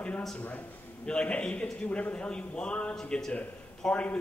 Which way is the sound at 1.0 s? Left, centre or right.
Left.